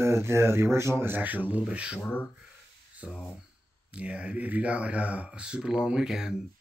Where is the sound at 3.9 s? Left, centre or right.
Centre.